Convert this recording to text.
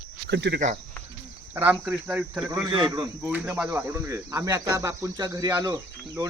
Continue करा. रामकृष्ण विठ्ठल कृष्ण गोविंद माधवा. आम्ही आता बापूंच्या घरी आलो. लोण.